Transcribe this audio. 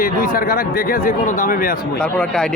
দুই চার গারাক দেখে যে কোনো দামে বেচবো। তারপর একটা আইডিয়া।